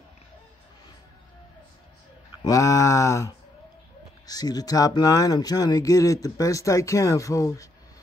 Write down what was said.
Wow. See the top line? I'm trying to get it the best I can, folks.